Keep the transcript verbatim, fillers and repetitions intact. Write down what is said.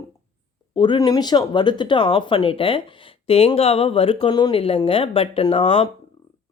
ஒரு நிமிஷம் வறுத்துட்டு ஆஃப் பண்ணிட்டேன். தேங்காவை வறுக்கணும்னு இல்லைங்க, பட் நான்.